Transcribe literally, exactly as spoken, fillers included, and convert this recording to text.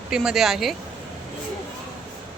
मध्ये आहे.